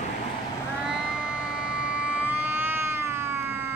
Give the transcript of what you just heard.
(no speech)